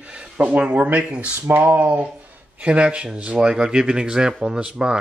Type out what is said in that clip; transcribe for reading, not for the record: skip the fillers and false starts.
But when we're making small connections, like I'll give you an example in this box.